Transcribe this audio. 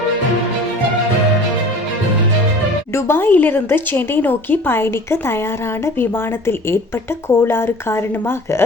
துபாயிலிருந்து சென்னை நோக்கி பயணிக்க தயாரான விமானத்தில் ஏற்பட்ட கோளாறு காரணமாக